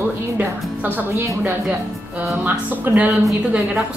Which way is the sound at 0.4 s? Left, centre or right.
Right.